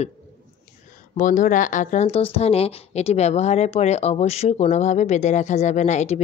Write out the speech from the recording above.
বন্ধুরা, আক্রান্ত স্থানে এটি ব্যবহারের পরে অবশ্যই কোনোভাবে বেঁধে রাখা যাবে না। এটি।